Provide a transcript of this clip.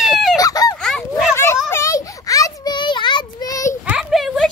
And me! And me! And me! And me!